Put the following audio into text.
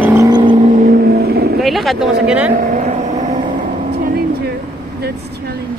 Kaila ka itong sakyanan? Challenger. That's Challenger.